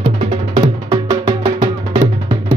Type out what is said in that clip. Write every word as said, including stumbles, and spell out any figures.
(no speech)